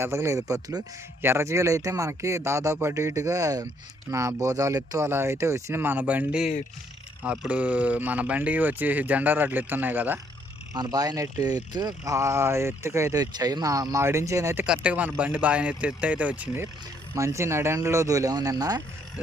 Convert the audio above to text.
ఎదగలేదు పత్తులు. ఎర్రచీలు అయితే మనకి దాదాపు అటు ఇటుగా నా భుజాలు ఎత్తు అలా అయితే వచ్చింది. మన బండి అప్పుడు మన బండి వచ్చి జెండా రాడ్లు ఎత్తున్నాయి కదా, మన బాయినెట్టు ఎత్తు ఆ ఎత్తుకైతే వచ్చాయి. మా అడించేను అయితే కరెక్ట్గా మన బండి బాయినెత్తు ఎత్తు అయితే వచ్చింది. మంచి నడెండలో దూలాము నిన్న.